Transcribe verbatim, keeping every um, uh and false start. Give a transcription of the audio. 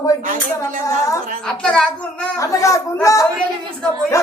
అట్లా కాకుండా అట్లా కాకుండా కొయ్యలు తీసుకుపోయి.